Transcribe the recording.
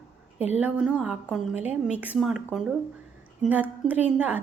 ಎಲ್ಲವನ್ನೂ ಹಾಕ್ಕೊಂಡ್ಮೇಲೆ ಮಿಕ್ಸ್ ಮಾಡಿಕೊಂಡು ಒಂದು 10ರಿಂದ.